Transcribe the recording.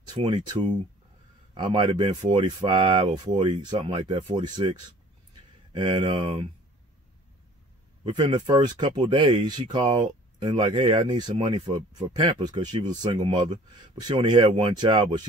22. I might have been 45 or 40, something like that, 46. And within the first couple of days, she called and like, hey, I need some money for Pampers, because she was a single mother, but she only had one child, but she